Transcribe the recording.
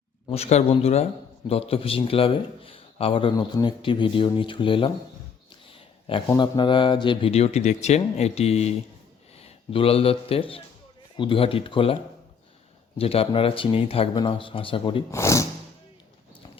নমস্কার বন্ধুরা, দত্ত ফিশিং ক্লাবে আবারও নতুন একটি ভিডিও নিয়ে চলে এলাম। এখন আপনারা যে ভিডিওটি দেখছেন এটি দুলাল দত্তের কুদঘাট ইটখোলা, যেটা আপনারা চিনেই থাকবেন আশা করি।